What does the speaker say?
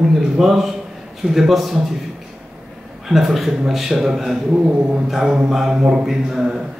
L'élevage sur des bases scientifiques. حنا في الخدمة للشباب هادو ونتعاونوا مع المربين.